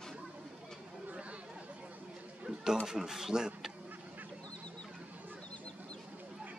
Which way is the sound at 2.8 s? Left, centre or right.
Centre.